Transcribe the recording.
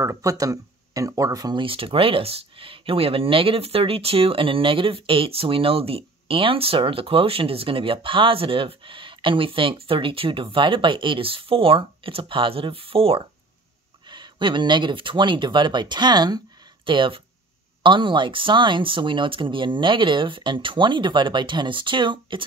To put them in order from least to greatest. Here we have a negative 32 and a negative 8, so we know the answer, the quotient, is going to be a positive, and we think 32 divided by 8 is 4. It's a positive 4. We have a negative 20 divided by 10. They have unlike signs, so we know it's going to be a negative, and 20 divided by 10 is 2. It's